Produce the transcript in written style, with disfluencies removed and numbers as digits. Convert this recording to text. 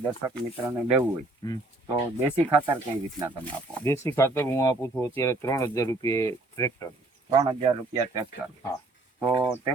દર્શક મિત્રોને લેવું હોય તો દેશી ખાતર કઈ રીતના તમે આપો? દેશી ખાતર હું આપું છું અત્યારે 3000 રૂપિયે ટ્રેક્ટર. 3000 રૂપિયા ટ્રેક્ટર. હા. તો તે.